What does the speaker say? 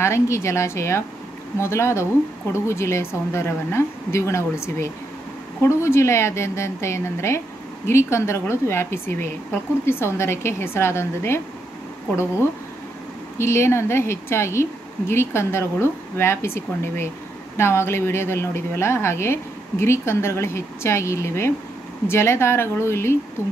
ಹಾರಂಗಿ ಜಲಾಶಯ ಮೊದಲಾದವು ಕೊಡಗು ಜಿಲ್ಲೆಯ ಸೌಂದರ್ಯವನ್ನು ದ್ವಿಗುಣಗೊಳಿಸಿವೆ. ಕೊಡಗು ಜಿಲ್ಲೆಯಾದ್ಯಂತ ಏನಂದರೆ ಗಿರಿಕಂದರಗಳು ವ್ಯಾಪಿಸಿವೆ. ಪ್ರಕೃತಿ ಸೌಂದರ್ಯಕ್ಕೆ ಹೆಸರಾದಂಥದ್ದೇ ಕೊಡಗು. ಇಲ್ಲೇನಂದರೆ ಹೆಚ್ಚಾಗಿ ಗಿರಿಕಂದರಗಳು ವ್ಯಾಪಿಸಿಕೊಂಡಿವೆ. ನಾವಾಗಲೇ ವಿಡಿಯೋದಲ್ಲಿ ನೋಡಿದ್ವಲ್ಲ, ಹಾಗೆ ಗಿರಿಕಂದರಗಳು ಹೆಚ್ಚಾಗಿ ಇಲ್ಲಿವೆ. ಜಲಧಾರೆಗಳು ಇಲ್ಲಿ ತುಂಬ.